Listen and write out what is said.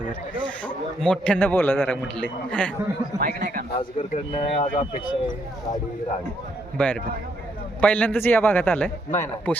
मोठ्यांदा बोला जरा म्हटले. आजगरकडनं आज अपेक्षा आहे गाडी राहावी. बर बर, पहिल्यांदाच या भागात आलाय? नाही नाही.